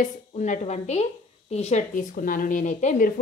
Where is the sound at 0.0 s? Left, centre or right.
Left.